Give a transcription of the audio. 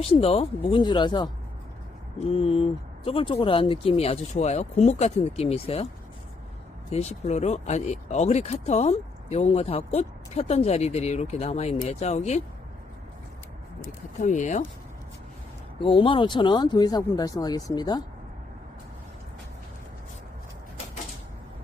훨씬 더 묵은지라서 쪼글쪼글한 느낌이 아주 좋아요. 고목 같은 느낌이 있어요. 덴시플로로, 아니, 어그리카텀 요런 거 다 꽃 폈던 자리들이 이렇게 남아있네요. 자국이 어그리카텀이에요. 이거 55,000원 동일상품 발송하겠습니다.